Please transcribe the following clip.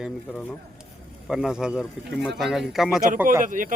मित्रांनो, 50,000 रुपये किंमत सांगायली. कामाचा पक्का. एका.